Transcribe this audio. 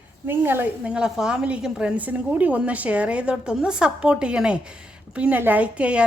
നിങ്ങൾ നിങ്ങളെ ഫാമിലിക്കും ഫ്രണ്ട്സിനും കൂടി ഒന്ന് ഷെയർ ചെയ്ത് കൊടുത്തൊന്ന് സപ്പോർട്ട് ചെയ്യണേ. പിന്നെ ലൈക്ക് ചെയ്യാൻ.